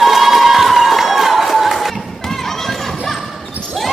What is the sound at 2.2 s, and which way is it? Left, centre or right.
Children playing, centre.